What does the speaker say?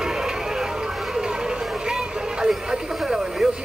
Alex, ¿aquí vas a grabar el video? Sí.